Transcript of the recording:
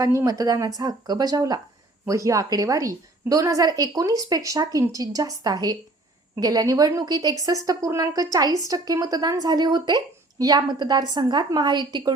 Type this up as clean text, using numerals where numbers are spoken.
मतदानाचा हक्क बजावला व ही आकडेवारी 2019 पेक्षा किंचित जास्त आहे. गेल्या निवडणुकीत 61.40% मतदान झाले होते. या मतदारसंघात महायुतीकडून.